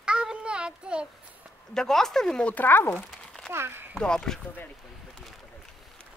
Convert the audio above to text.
Da ga ostavimo u travu? Da. Dobro.